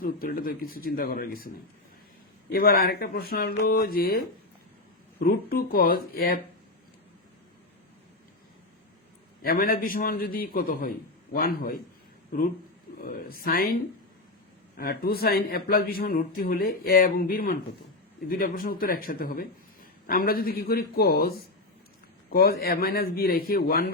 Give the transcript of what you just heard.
উত্তর, এটা তো কিছু চিন্তা করার কিছু নেই। এবার আরেকটা প্রশ্ন হলো যে root two cos A minus B সমান যদি কত হয়? ওয়ান হয়। Root sine two sine A plus B সমান রুট থ্রি হলে এ এবং বির মান কত? এই দুইটা প্রশ্ন উত্তর একসাথে হবে। আমরা যদি কি করি, cos A minus B রেখে ওয়ান।